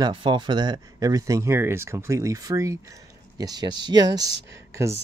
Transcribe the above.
Not fall for that. Everything here is completely free. Yes, yes, yes. Because